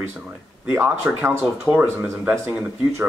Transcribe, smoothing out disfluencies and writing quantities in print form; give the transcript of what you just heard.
Recently. The Oxford Council of Tourism is investing in the future.